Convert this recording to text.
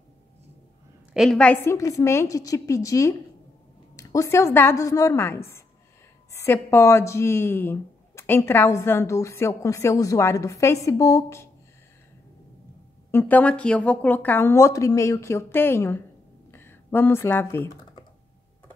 Ele vai simplesmente te pedir os seus dados normais. Você pode entrar usando com seu usuário do Facebook. Então, aqui eu vou colocar um outro e-mail que eu tenho. Vamos lá ver.